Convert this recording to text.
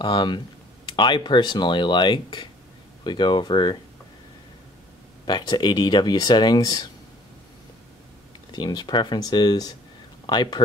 I personally like, if we go over back to ADW settings, themes preferences, I